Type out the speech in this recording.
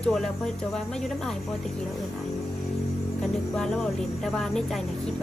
โจแล้วพ่อโจว่ามาอยู่นำอ้ายบ่ แต่กี้ลาวเอิ้นอ้ายเนาะ ก็นึกว่าลาวเว้าเล่น แต่ว่าในใจน่ะคิดว